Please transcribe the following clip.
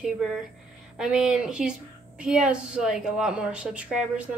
YouTuber. I mean, he has like a lot more subscribers than